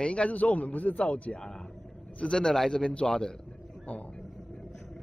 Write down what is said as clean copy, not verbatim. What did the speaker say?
应该是说我们不是造假啦，是真的来这边抓的哦。